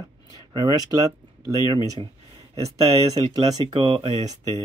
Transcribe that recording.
Reverse Clad Layer Missing. Esta es el clásico.